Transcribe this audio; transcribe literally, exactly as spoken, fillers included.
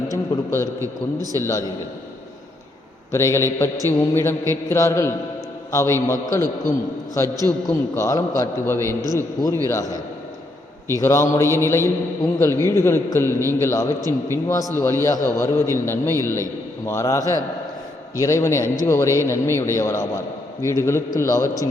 லஞ்சம் கொடுப்பதற்கு கொண்டு செல்லாதீர்கள். பிறைகளைப் பற்றி உம்மிடம் கேட்கிறார்கள். அவை மக்களுக்கும் ஹஜ்ஜுக்கும் காலம் காட்டுபவை என்று கூறுவீராக. இஹ்ராமுடைய நிலையில் உங்கள் வீடுகளுக்குள் நீங்கள் அவற்றின் பின்வாசல் வழியாக வருவதில் நன்மை இல்லை. மாறாக இறைவனை அஞ்சுபவரே நன்மையுடையவராவார். வீடுகளுக்குள் அவற்றின்.